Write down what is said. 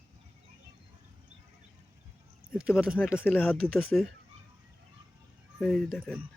দেখতে পাচ্ছেন একটা ছেলে হাত ধুইতেছে, এই দেখেন।